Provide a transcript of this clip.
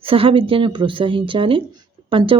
సహ విద్యను ప్రోత్సహించాలి. పంచ.